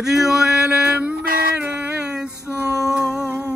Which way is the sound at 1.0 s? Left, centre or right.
Right.